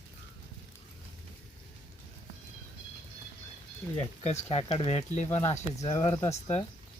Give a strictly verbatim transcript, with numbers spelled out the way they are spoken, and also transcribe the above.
एकच खेकड भेटली पण अशी जबरदस्त.